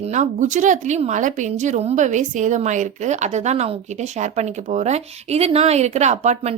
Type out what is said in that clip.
குஜராத்லேயும் மழை பெஞ்சு ரொம்பவே சேதமாயிருக்கு. அதை தான் நான் உங்ககிட்ட ஷேர் பண்ணிக்க போகிறேன். இது நான் இருக்கிற அப்பார்ட்மெண்ட்.